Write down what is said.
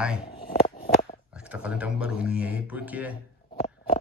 Acho que tá fazendo até um barulhinho aí, porque